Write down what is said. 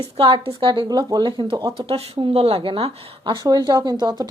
Skirt টিস্কার্ট এগুলো পরলে কিন্তু অতটা সুন্দর লাগে না, আর শরীরটাও কিন্তু অতটা।